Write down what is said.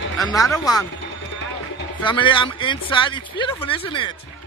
Another one. Family, I'm inside. It's beautiful, isn't it?